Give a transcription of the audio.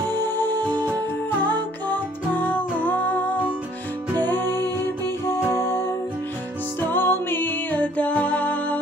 I cut my long baby hair, stole me a dog.